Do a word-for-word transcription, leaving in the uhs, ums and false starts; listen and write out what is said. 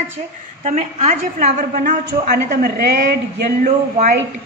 છે. તમે આ જે ફ્લાવર બનાવો છો, આને તમે red, yellow, white.